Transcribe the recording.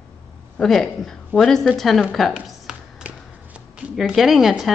Okay, what is the Ten of Cups? You're getting a Ten.